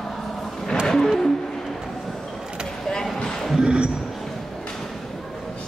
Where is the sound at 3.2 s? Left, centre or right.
Centre.